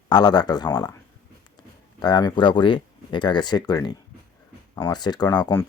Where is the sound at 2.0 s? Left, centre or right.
Centre.